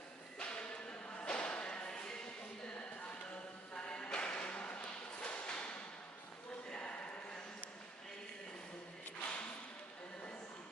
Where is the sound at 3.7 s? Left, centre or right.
Left.